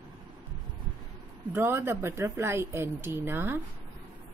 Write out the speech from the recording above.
Draw the butterfly antenna.